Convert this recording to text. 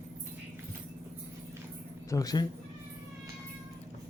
Sakshi.